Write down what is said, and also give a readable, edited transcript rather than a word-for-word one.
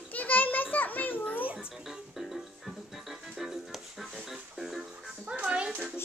Did I mess up my room? What, Mommy?